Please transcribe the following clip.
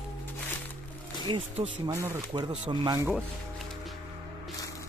Estos, si mal no recuerdo, son mangos.